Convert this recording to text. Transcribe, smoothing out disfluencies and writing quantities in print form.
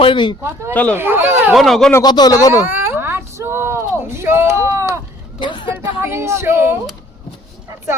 হয়নি। চলো গোনো গোনো, কত হলো গোনো। 800। 200, তোর সেলটা ভালোই হবে। 300।